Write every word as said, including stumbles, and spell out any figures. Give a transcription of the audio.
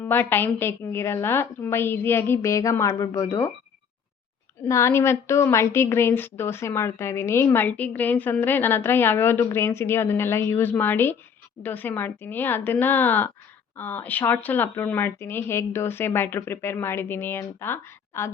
ತುಂಬ time taking ಇರಲ್ಲ, ತುಂಬ ಈಸಿಯಾಗಿ ಬೇಗ ಮಾಡಿಬಿಡ್ಬೋದು. ನಾನಿವತ್ತು ಮಲ್ಟಿಗ್ರೇನ್ಸ್ ದೋಸೆ ಮಾಡ್ತಾಯಿದ್ದೀನಿ. ಮಲ್ಟಿಗ್ರೇನ್ಸ್ ಅಂದರೆ ನನ್ನ ಹತ್ರ ಯಾವ್ಯಾವುದು ಗ್ರೇನ್ಸ್ ಇದೆಯೋ ಅದನ್ನೆಲ್ಲ ಯೂಸ್ ಮಾಡಿ ದೋಸೆ ಮಾಡ್ತೀನಿ. ಅದನ್ನು ಶಾರ್ಟ್ಸಲ್ಲಿ ಅಪ್ಲೋಡ್ ಮಾಡ್ತೀನಿ, ಹೇಗೆ ದೋಸೆ ಬ್ಯಾಟ್ರ್ ಪ್ರಿಪೇರ್ ಮಾಡಿದ್ದೀನಿ ಅಂತ. ಅದು.